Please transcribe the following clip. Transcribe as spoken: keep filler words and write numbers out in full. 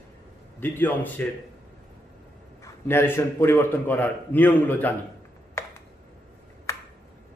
দ্বিতীয় অংশের ন্যারেশন পরিবর্তন করার নিয়মগুলো জানি।